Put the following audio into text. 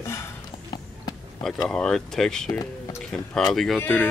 Like a hard texture can probably go through this.